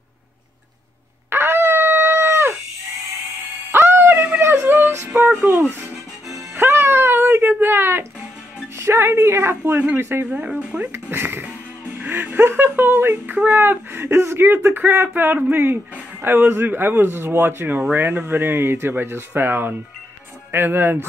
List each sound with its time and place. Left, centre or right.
1.3 s dog: right
3.7 s a sound: right
4.4 s music: right
5.4 s speech: right
6.5 s music: right
8.7 s speech: right
10.3 s speech: centre
10.9 s a sound: right
12.1 s speech: right